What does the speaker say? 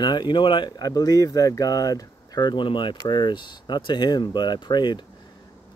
And you know what? I believe that God heard one of my prayers, not to him, but I prayed.